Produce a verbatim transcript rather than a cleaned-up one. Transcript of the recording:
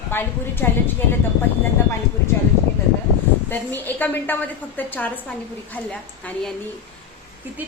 Panipuri challenge केलं तर पहिल्यांदा पाणीपुरी चॅलेंज केलं होतं, तर मी एका मिनिटामध्ये फक्त चारच पाणीपुरी खाल्ल्या आणि यांनी किती?